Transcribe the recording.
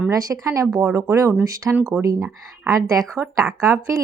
আমরা সেখানে বড় করে অনুষ্ঠান করি না। আর দেখো, টাকা পেলে।